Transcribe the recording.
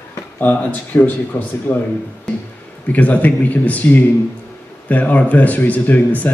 And security across the globe, because I think we can assume that our adversaries are doing the same.